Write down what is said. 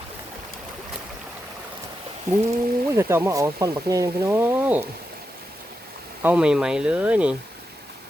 บู๊ย เขาเจ้ามาเอาท่อนบักใหญ่พี่น้อง เอาใหม่ๆ เลยนี่